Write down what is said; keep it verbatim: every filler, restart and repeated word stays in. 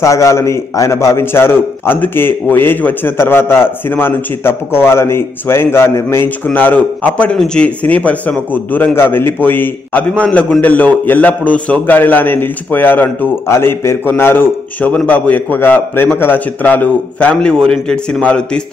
సాగాలని ఆయన భావించారు. అందుకే ఓ ఏజ్ వచ్చిన తర్వాత సినిమా నుంచి తప్పుకోవాలని స్వయంగా నిర్ణయించుకున్నారు. అప్పటి నుంచి సినీ పరిశ్రమకు దూరంగా వెళ్లిపోయి అభిమానుల గుండెల్లో ఎల్లప్పుడూ సోగ్గాడిలానే నిలిచిపోయారు అంటూ ఆలీ పేర్కొన్నారు. శోభన్ బాబు ఎక్కువగా ప్రేమ కథా చిత్రాలు, ఫ్యామిలీ ఓరియంటెడ్ సినిమాలు తీస్తూ